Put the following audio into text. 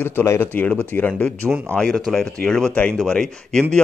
1972 June 1975 வரை India.